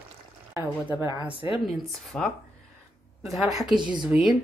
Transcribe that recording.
ها هو دابا العصير منين تصفى صراحة كيجي زوين.